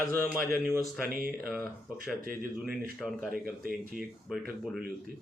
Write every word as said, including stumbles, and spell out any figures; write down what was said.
आज माझ्या निवासस्थानी अ, पक्षाचे जे जुने निष्ठावान कार्यकर्ते यांची एक बैठक बोलवली होती.